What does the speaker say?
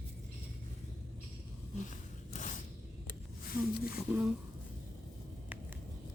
ดอกหนึ่ง